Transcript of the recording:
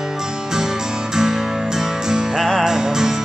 Has